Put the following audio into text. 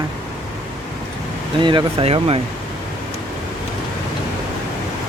แล้วนี่เราก็ใส่เข้าใหม่